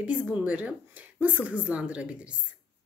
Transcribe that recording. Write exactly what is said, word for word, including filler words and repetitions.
Biz bunları nasıl hızlandırabiliriz?